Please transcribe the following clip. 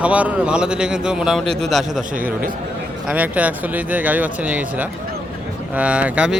খাবার ভালো দিলে কিন্তু মোটামুটি দুধ আসে দর্শকের উনি। আমি একটা 41 দিয়ে গাভী বাচ্চা নিয়ে গেছিলাম। গাভী।